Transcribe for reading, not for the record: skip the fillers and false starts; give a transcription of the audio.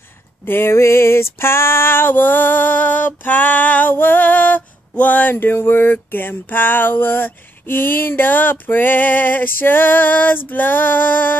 There is power, power, wonder working power in the precious blood.